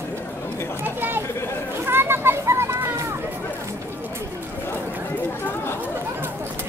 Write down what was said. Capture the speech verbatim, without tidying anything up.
日本の神様だ。